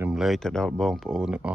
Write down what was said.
រំលែកទៅដល់បងប្អូនទាំងអស់។